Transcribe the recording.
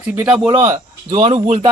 બેટા બોલો, જોવાનું ભૂલતા.